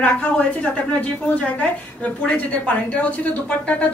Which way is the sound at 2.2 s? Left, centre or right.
Centre.